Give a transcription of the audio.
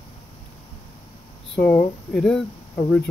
So it is originally.